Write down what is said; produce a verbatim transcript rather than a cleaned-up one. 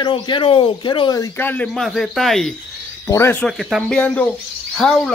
Quiero, quiero, quiero dedicarle más detalle. Por eso es que están viendo jaula.